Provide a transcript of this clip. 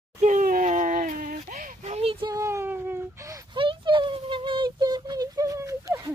좋아. 아이 좋아. 아이 좋아. 아이 좋아. 아이 좋아.